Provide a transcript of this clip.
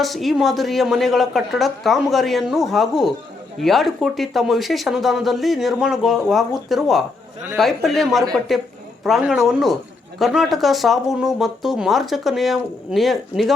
ಈ ಮಾದರಿಯ ಮನೆಗಳ ಕಟ್ಟಡ ಕಾಮಗಾರಿಯನ್ನು ಹಾಗೂ 2 ಕೋಟಿ ತಮ್ಮ ವಿಶೇಷ ಅನುದಾನದಲ್ಲಿ ನಿರ್ಮಾಣವಾಗುತ್ತಿರುವ ಕಾಯಿಪಲ್ಯ ಮಾರುಕಟ್ಟೆ ಪ್ರಾಂಗಣವನ್ನು ಕರ್ನಾಟಕ ಸಾಬೂನು ಮತ್ತು ಮಾರ್ಜಕ ನಿಗಮ.